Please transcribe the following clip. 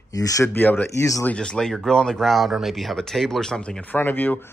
You should be able to easily just lay your grill on the ground or maybe have a table or something in front of you.